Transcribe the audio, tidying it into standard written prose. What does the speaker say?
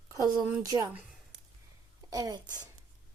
Kazanacağım. Evet.